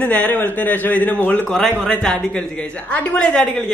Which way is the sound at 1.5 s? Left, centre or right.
Centre.